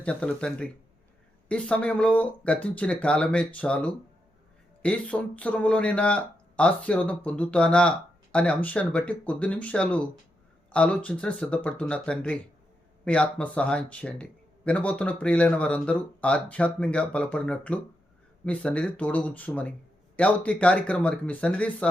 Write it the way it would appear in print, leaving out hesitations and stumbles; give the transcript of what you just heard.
కృతజ్ఞతలు తండ్రి. ఈ సమయంలో గతించిన కాలమే చాలు, ఈ సంవత్సరంలోనైనా ఆశీర్వాదం పొందుతానా అనే అంశాన్ని బట్టి కొద్ది నిమిషాలు ఆలోచించడం సిద్ధపడుతున్న తండ్రి, మీ ఆత్మ సహాయం చేయండి. వినబోతున్న ప్రియులైన వారందరూ ఆధ్యాత్మికంగా బలపడినట్లు మీ సన్నిధి తోడు ఉంచుమని, యావత్ ఈ కార్యక్రమానికి మీ సన్నిధి.